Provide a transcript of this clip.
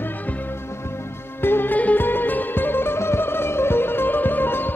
(no speech)